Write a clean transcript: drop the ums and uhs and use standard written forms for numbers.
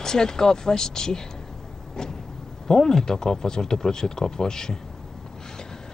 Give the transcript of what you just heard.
Հետ կապված չի։ Ո՞ւմ հետ է կապված, որ դպրոցի հետ կապված չի։